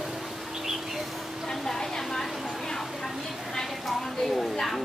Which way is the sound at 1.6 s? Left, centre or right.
Centre.